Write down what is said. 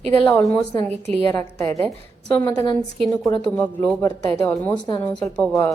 ಇದೆಲ್ಲ ಆಲ್ಮೋಸ್ಟ್ ನನಗೆ ಕ್ಲಿಯರ್ ಆಗ್ತಾ ಇದೆ. ಸೊ ಮತ್ತು ನನ್ನ ಸ್ಕಿನ್ನು ಕೂಡ ತುಂಬ ಗ್ಲೋ ಬರ್ತಾ ಇದೆ. ಆಲ್ಮೋಸ್ಟ್ ನಾನು ಸ್ವಲ್ಪ.